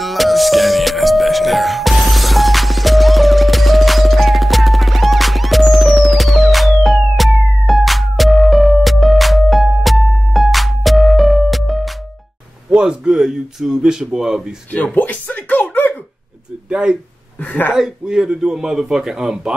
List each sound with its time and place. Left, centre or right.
0.0 s music: centre
12.7 s a man's voice: centre
15.0 s a sound: left
16.6 s speech: centre
17.4 s speech: left
17.7 s a man's voice: centre